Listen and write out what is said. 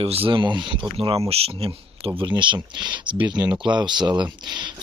В зиму однорамочні, то верніше збірні нуклеуси, але